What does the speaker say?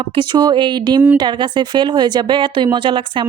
কিছু এই ডিমটার কাছে ফেল হয়ে যাবে, এতই মজা লাগছে।